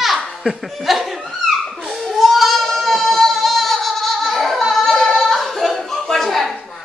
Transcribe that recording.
Watch your head.